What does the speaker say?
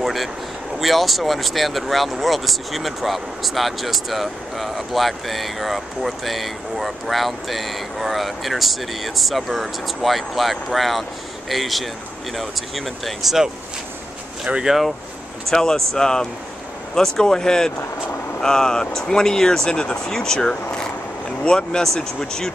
But we also understand that around the world this is a human problem. It's not just a black thing or a poor thing or a brown thing or an inner city. It's suburbs, it's white, black, brown, Asian, you know, it's a human thing. So there we go. And tell us, let's go ahead 20 years into the future, and what message would you